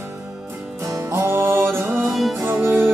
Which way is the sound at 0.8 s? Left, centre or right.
Right.